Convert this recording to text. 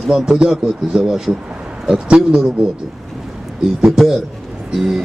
Вам подякувати за вашу активну роботу. І тепер, і